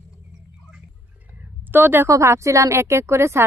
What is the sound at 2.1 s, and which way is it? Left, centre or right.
A woman's voice, right.